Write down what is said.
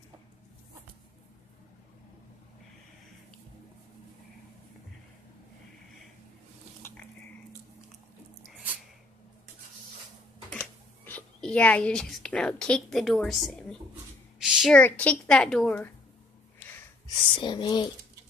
Yeah, you're just gonna kick the door, Sammy. Sure, kick that door. Sammy.